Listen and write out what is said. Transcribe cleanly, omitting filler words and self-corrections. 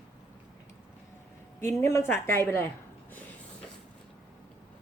กินให้มันสะใจไปเลย